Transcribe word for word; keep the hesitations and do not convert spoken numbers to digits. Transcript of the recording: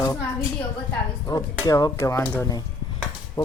આ વિડીયો બતાવીશ. Okay okay, વાંધો નહીં.